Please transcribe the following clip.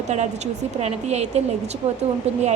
అది చూసి ప్రణతి అయితే లెగిచిపోతూ ఉంటుంది.